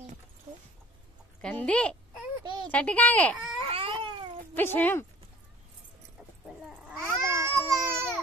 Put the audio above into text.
कंदी। चड्डी कहाँ गए? पिछे।